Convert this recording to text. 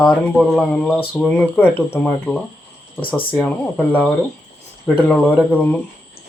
താരൻ പോലുള്ള അങ്ങനെയുള്ള അസുഖങ്ങൾക്കും ഏറ്റവും ഉത്തമമായിട്ടുള്ള ഒരു സസ്യമാണ്. അപ്പോൾ എല്ലാവരും വീട്ടിലുള്ളവരൊക്കെ ഇതൊന്നും.